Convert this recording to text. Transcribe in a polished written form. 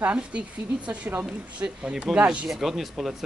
Pan w tej chwili coś robi przy Pani burmistrz, gazie. zgodnie z poleceniem.